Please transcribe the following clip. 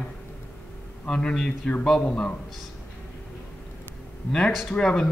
underneath your bubble notes. Next, we have a